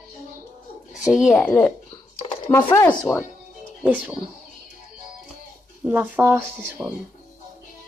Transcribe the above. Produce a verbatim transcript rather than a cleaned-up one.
So yeah, look. My first one, this one. My fastest one.